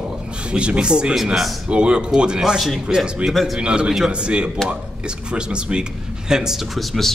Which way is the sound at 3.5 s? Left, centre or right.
Centre.